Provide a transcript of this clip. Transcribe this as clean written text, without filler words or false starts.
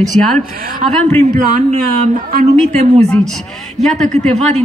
Special. Aveam prim plan anumite muzici. Iată câteva din